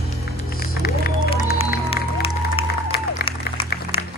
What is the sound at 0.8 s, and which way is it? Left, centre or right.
Run, left.